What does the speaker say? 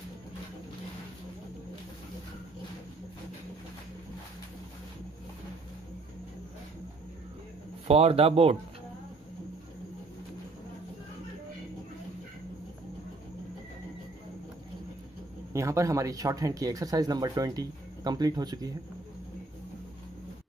For the boat. यहाँ पर हमारी शॉर्ट हैंड की exercise number 20 complete हो चुकी है।